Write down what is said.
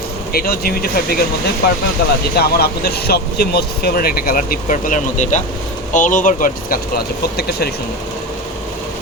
এটাও জিমিচু ফ্যাব্রিকের মধ্যে পার্পল কালার, যেটা আমার আপনাদের সবচেয়ে মোস্ট ফেভারিট একটা কালার, ডিপ পার্পলের মধ্যে। এটা all over gorgeous কাজ করা আছে, প্রত্যেকটা শাড়ি সুন্দর।